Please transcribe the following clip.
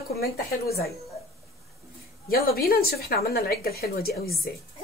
Comment حلو زيه. يلا بينا نشوف إحنا عملنا العجه الحلوة دي قوي إزاي.